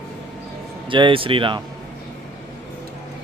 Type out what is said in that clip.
Jai Shriram.